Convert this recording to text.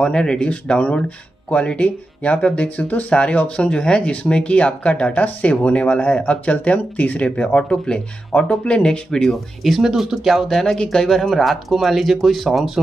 On है, reduce download quality. यहाँ पे आप देख सकते हो सारे ऑप्शन जो है जिसमें कि आपका डाटा सेव होने वाला है। अब चलते हैं हम तीसरे पे, auto play. Auto play next video. इसमें दोस्तों क्या होता है ना कि कई बार हम रात को मान लीजिए कोई सॉन्ग सुन